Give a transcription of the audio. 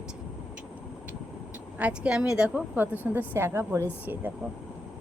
আজকে আমি দেখো কত সুন্দর শাঁখা পরেছি, দেখো।